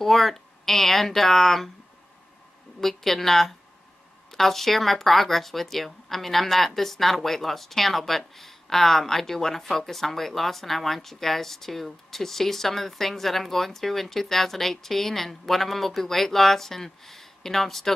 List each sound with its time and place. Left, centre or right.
0.0 s speech: centre
2.8 s speech: centre